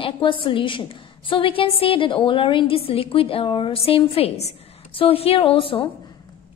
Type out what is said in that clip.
Aqueous solution. So we can say that all are in this liquid or same phase. So here also,